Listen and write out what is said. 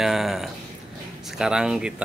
Nah, sekarang kita